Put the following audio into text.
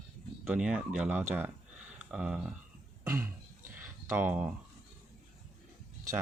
ตัวนี้เดี๋ยวเราจะ ต่อ